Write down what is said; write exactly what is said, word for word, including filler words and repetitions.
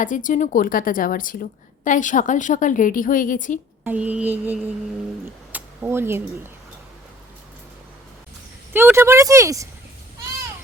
কাজের জন্য কলকাতা যাওয়ার ছিল, তাই সকাল সকাল রেডি হয়ে গেছি। তুই উঠে পড়েছিস?